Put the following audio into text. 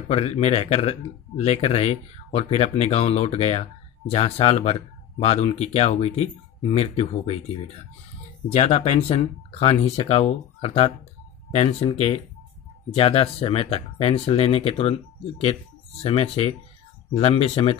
में रहकर लेकर रहे और फिर अपने गांव लौट गया, जहां साल भर बाद उनकी क्या हो गई थी, मृत्यु हो गई थी बेटा। ज़्यादा पेंशन खा नहीं सका वो, अर्थात पेंशन के ज़्यादा समय तक, पेंशन लेने के तुरंत के समय से लंबे समय।